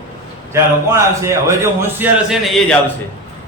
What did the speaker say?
ચાલો, કોણ આવશે હવે? જો હોશિયાર હશે ને એ જ આવશે.